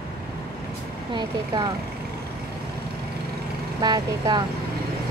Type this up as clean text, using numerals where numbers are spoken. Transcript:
Hai cây con, ba cây con.